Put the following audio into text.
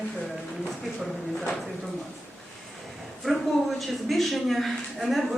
Міських організацій громадських. Враховуючи збільшення.